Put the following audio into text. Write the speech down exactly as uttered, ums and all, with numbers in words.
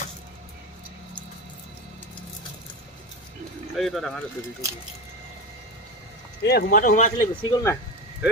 এই এটা ডাঙৰ। এই সোমাটো সোমাইছিলে, গুচি গ'ল নাই।